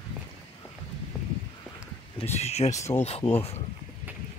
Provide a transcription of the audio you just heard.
This is just all full of